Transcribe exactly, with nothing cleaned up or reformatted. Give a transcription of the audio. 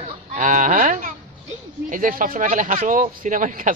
হ্যাঁ, এই যে সবসময় খালি হাসো, সিনেমার কাজ।